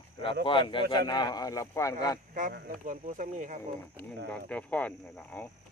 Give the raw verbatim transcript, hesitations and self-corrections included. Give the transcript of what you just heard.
รับพรกันก่อนเอาเอารับพรกัน ครับรบกวนปูซ้ำนี่ครับผม มันดอกจะพรนั่นล่ะเอา